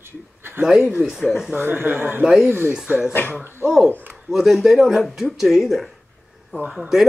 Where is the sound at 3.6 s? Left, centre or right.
Centre.